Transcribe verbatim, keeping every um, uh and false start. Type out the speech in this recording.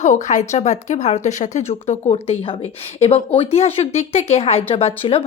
হোক, হায়দ্রাবাদকে ভারতের সাথে যুক্ত করতেই হবে এবং ঐতিহাসিক দিক থেকে হায়দ্রাবাদ ছিল।